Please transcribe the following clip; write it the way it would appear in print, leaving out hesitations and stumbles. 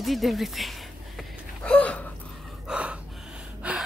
Did everything.